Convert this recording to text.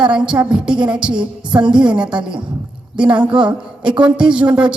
भेटी घेण्याची संधी देण्यात आली. दिनांक 29 जून रोजी.